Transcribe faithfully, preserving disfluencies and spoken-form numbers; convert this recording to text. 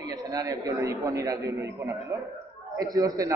Για σενάρια βιολογικών ή ραδιολογικών απειλών, έτσι ώστε να